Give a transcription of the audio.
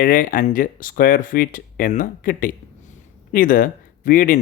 75 square feet എന്ന് കിട്ടി. ഇത് വീടിന്റെ.